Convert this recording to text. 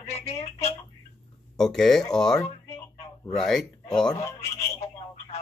Okay, or, right, or.